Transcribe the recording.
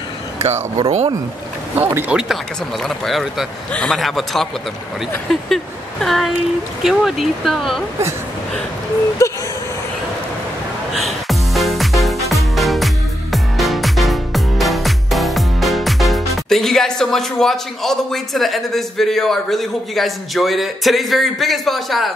Cabrón. No, ahorita en la casa me las van a pagar. Ahorita I'm gonna have a talk with them. Ahorita. Ay, qué bonito. Thank you guys so much for watching all the way to the end of this video. I really hope you guys enjoyed it. Today's very biggest boss shout out.